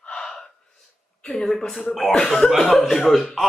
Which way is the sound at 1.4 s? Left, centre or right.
Centre.